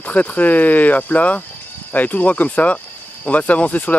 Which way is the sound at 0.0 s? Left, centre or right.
Left.